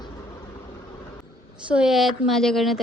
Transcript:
So हे आहेत माझ्याकडनं.